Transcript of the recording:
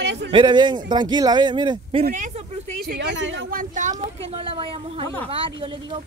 Mire bien, tranquila, ve, mire, mire. Por eso, pero usted dice que si no aguantamos, que no la vayamos a llevar. Yo le digo.